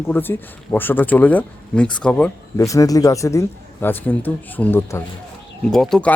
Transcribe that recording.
করেছি, বর্ষাটা চলে যাক, মিক্স খাবার ডেফিনেটলি গাছে দিন, গাছ কিন্তু সুন্দর থাকবে। গতকাল।